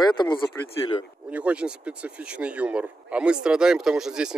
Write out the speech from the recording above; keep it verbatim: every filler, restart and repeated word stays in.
Поэтому запретили. У них очень специфичный юмор. А мы страдаем, потому что здесь.